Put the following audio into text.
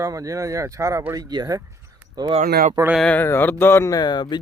આમાં ઝીણા ઝીણા છારા પડી ગયા છે. તો હવે આને આપણે હળદર ને બીજું.